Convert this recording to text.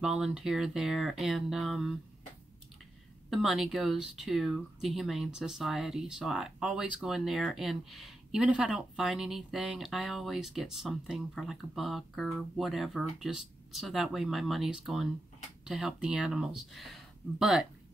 Volunteer there, and the money goes to the Humane Society. So I always go in there, and even if I don't find anything, I always get something for like a buck or whatever, just so that way my money's going to help the animals. But